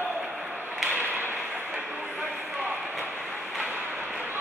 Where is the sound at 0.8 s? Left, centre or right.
Right.